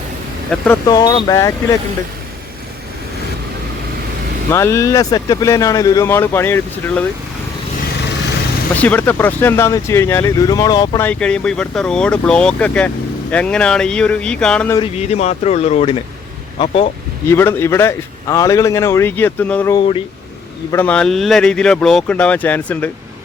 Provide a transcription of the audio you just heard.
എത്രത്തോളം ബാക്കിലേക്കുണ്ട്. നല്ല സെറ്റപ്പിൽ തന്നെയാണ് ലുലു മാൾ പണിയെടുപ്പിച്ചിട്ടുള്ളത്. പക്ഷെ ഇവിടുത്തെ പ്രശ്നം എന്താണെന്ന് വെച്ച് കഴിഞ്ഞാൽ ലുലു മാൾ ഓപ്പൺ ആയി കഴിയുമ്പോൾ ഇവിടുത്തെ റോഡ് ബ്ലോക്കൊക്കെ എങ്ങനെയാണ്, ഈ കാണുന്ന ഒരു വീതി മാത്രമേ ഉള്ളൂ റോഡിന്. അപ്പോൾ ഇവിടെ ആളുകൾ ഇങ്ങനെ ഒഴുകി എത്തുന്നതോടുകൂടി ഇവിടെ നല്ല രീതിയിലുള്ള ബ്ലോക്ക് ഉണ്ടാവാൻ ചാൻസ് ഉണ്ട്.